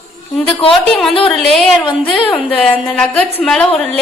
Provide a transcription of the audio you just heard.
இந்த கோட்டிங் வந்து ஒரு லேயர் வந்து அந்த நகட்ஸ் மேல ஒரு.